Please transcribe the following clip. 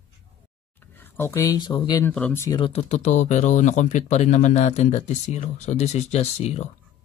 Okay, so again, from 0 to 2 to, pero na-compute pa rin naman natin that is 0. So this is just 0.